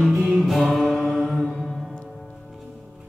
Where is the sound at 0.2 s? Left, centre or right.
Centre.